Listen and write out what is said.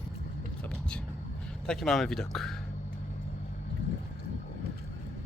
Zobaczcie. Taki mamy widok.